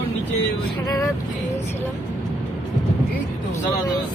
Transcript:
সারা রাত ঘুমিয়েছিলাম।